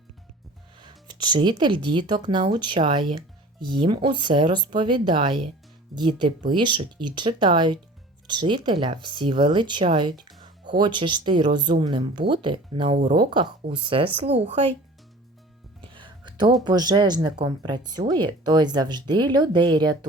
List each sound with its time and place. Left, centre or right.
0.8 s speech: centre
15.8 s a sound: centre
16.6 s speech: centre